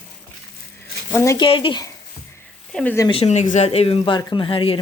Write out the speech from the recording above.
Ona geldi. Temizlemişim ne güzel evimi, barkımı, her yerimi.